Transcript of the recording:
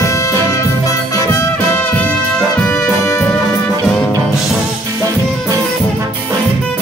(no speech)